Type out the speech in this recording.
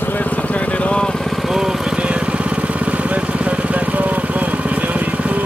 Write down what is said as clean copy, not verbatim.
Switch to turn it on, boom, and then the switch to turn it back on, boom. And then when you pull,